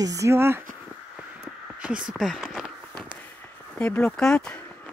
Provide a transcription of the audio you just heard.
Ziua și super. Te-ai blocat.